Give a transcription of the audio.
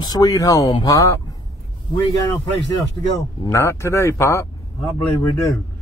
Sweet home, Pop. We ain't got no place else to go. Not today, Pop. I believe we do.